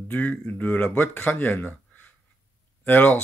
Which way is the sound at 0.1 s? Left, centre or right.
Left.